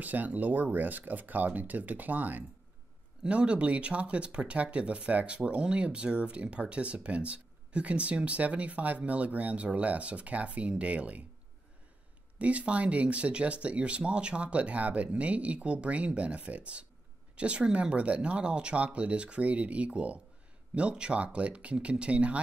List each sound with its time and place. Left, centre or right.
0.0 s speech: right
3.3 s speech: right
12.4 s speech: right